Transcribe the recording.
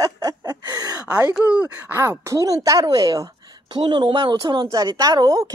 아이고, 아, 부는 따로예요. 부는 55,000원짜리 따로.